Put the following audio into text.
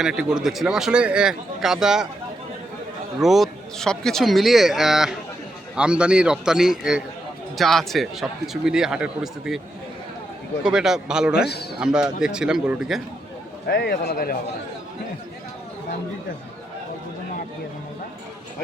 এখানে একটি গরু দেখছিলাম। আসলে কাদা, রোদ সবকিছু মিলিয়ে আমদানি রপ্তানি যা আছে সবকিছু মিলিয়ে হাটের পরিস্থিতি খুব একটা ভালো নয়। আমরা দেখছিলাম গরুটিকে। এই এখন তাহলে হবে না। দাম দিতেছে অল্প জন্য আটকে আছে।